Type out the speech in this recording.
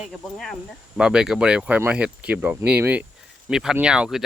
ก็บ่งามนะ บาเบกก็บ่ได้ค่อยมาเฮ็ดคลิปดอกนี่มีพันยาวคือ